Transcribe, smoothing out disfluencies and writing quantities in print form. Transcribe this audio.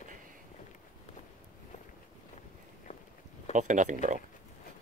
Hopefully nothing broke.